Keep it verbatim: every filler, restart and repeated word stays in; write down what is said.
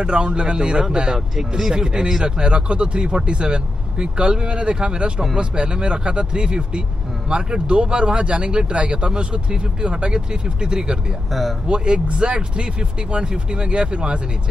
Round level नहीं रखना है, थ्री फिफ्टी नहीं रखना है, रखो तो three forty seven. क्योंकि कल भी मैंने देखा मेरा स्टॉप लॉस पहले मैं रखा था three fifty, market दो बार वहां जाने के लिए ट्राई किया, तब मैं उसको थ्री फिफ्टी हटा के three fifty three कर दिया। हाँ। वो exact three fifty point fifty में गया, फिर वहां से नीचे।